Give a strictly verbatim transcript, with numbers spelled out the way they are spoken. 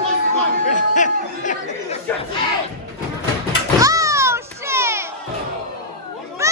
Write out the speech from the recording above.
Oh, shit!